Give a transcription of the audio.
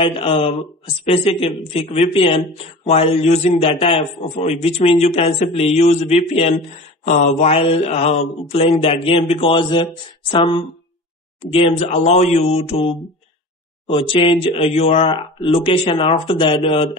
A specific VPN while using that app, which means you can simply use VPN while playing that game, because some games allow you to change your location. After that,